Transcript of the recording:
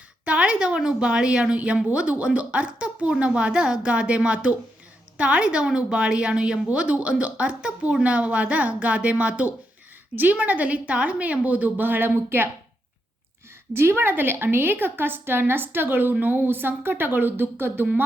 ತಾಳಿದವನು ಬಾಳಿಯಾನು ಎಂಬುದು ಒಂದು ಅರ್ಥಪೂರ್ಣವಾದ ಗಾದೆ ಮಾತು. ತಾಳಿದವನು ಬಾಳಿಯಾನು ಎಂಬುದು ಒಂದು ಅರ್ಥಪೂರ್ಣವಾದ ಗಾದೆ ಮಾತು. ಜೀವನದಲ್ಲಿ ತಾಳ್ಮೆ ಎಂಬುದು ಬಹಳ ಮುಖ್ಯ. ಜೀವನದಲ್ಲಿ ಅನೇಕ ಕಷ್ಟ ನಷ್ಟಗಳು, ನೋವು ಸಂಕಟಗಳು, ದುಃಖ.